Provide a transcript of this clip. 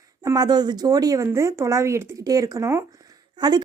நம்ம அதோட ஜோடியை வந்து தொலாவி எடுத்துக்கிட்டே இருக்கணும். அதுக்கு.